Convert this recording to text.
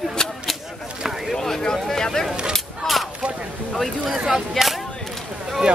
All together? Paul, are we doing this all together? Yeah.